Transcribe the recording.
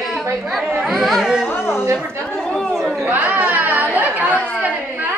Never done this before. Wow, look, Alex got it.